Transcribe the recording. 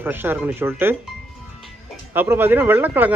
ஃப்ரெஷ்ஷாக இருக்குன்னு சொல்லிட்டு. அப்புறம் பார்த்தீங்கன்னா வெள்ளைக்கிழங்கு.